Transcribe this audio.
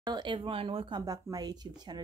Hello everyone, welcome back to my YouTube channel.